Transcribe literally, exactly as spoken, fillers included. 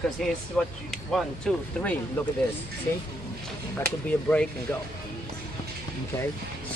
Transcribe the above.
Because here's what you, one, two, three. Look at this. See? That could be a break and go. Okay.